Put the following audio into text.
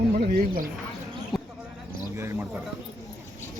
ಹೋಗಿ ಮಾಡ್ತಾರೆ.